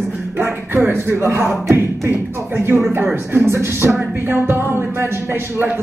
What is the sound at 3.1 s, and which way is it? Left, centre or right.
Speech, right.